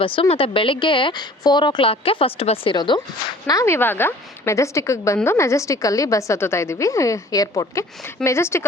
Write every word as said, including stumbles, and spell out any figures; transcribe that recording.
Bus ಮತ್ತು ಬೆಳಿಗ್ಗೆ four ಓ ಕ್ಲಾಕ್ಗೆ first bus ಇರೋದು. ನಾವಿವಾಗ ಮೆಜೆಸ್ಟಿಕ್ಕಿಗೆ ಬಂದು ಮೆಜೆಸ್ಟಿಕ್ಕಲ್ಲಿ ಬಸ್ ಹತ್ತುತ್ತಾ ಇದ್ದೀವಿ ಏರ್ಪೋರ್ಟ್ಗೆ. ಮೆಜೆಸ್ಟಿಕ್.